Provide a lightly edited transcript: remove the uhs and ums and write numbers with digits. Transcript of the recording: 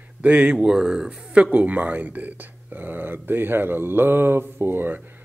They were fickle-minded. They had a love for